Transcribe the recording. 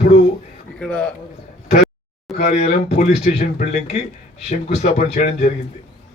ఇప్పుడు ఇక్కడ కార్యాలయం, police station building కి శంకుస్థాపన చేయడం జరిగింది.